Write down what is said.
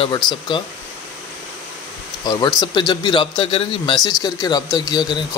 WhatsApp का। और WhatsApp पे जब भी राब्ता करें जी, मैसेज करके राब्ता किया करें।